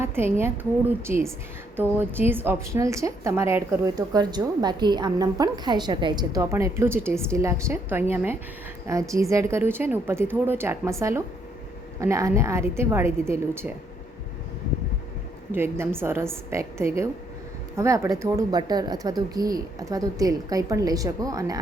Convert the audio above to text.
સાથે અહીંયા થોડું ચીઝ, તો ચીઝ ઓપ્શનલ છે, તમારે એડ કરવું હોય તો કરજો, બાકી આમનામ પણ ખાઈ શકાય છે, તો પણ એટલું જ ટેસ્ટી લાગશે. તો અહીંયા મેં ચીઝ એડ કર્યું છે અને ઉપરથી થોડો ચાટ મસાલો અને આને આ રીતે વાળી દીધેલું છે. જો એકદમ સરસ પેક થઈ ગયું. હવે આપણે થોડું બટર અથવા તો ઘી અથવા તો તેલ કંઈ પણ લઈ શકો અને.